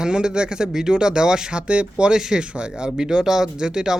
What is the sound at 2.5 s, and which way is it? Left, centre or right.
Speech, right.